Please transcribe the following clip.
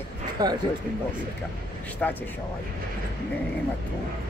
Kaže Lika, šta ćeš ovaj? Nema tu.